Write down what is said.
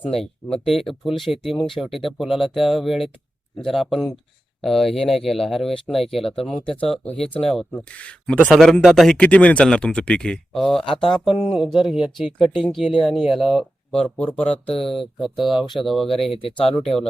नाही. मग ते फुल शेती मग शेवटी त्या फुलाला त्या वेळेत जर आपण हे नाही केलं, हार्वेस्ट नाही केलं, तर मग त्याचं हेच नाही होत ना. मग आता साधारणतः आता हे किती महिने चालणार तुमचं पीक हे? आता आपण जर ह्याची कटिंग केली आणि याला भरपूर परत खतं, औषधं वगैरे हे ते चालू ठेवलं.